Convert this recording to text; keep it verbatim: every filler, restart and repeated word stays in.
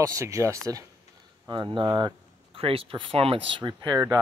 Suggested on uh, Crazed Performance Repair.